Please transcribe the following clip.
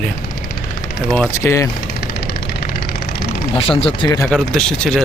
এবং আজকে ভাসানচর থেকে ঢাকার উদ্দেশ্যে ছেড়ে।